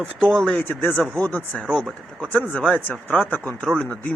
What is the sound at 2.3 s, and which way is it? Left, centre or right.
Speech, left.